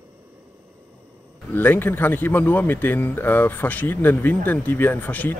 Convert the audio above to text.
Lenken kann ich immer nur mit den verschiedenen Winden, die wir in verschiedenen